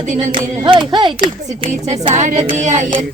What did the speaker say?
11-ൽ ഹോയ് ഹോയ് tips teacher സാരഥിയായി.